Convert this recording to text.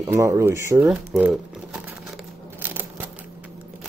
I'm not really sure, but.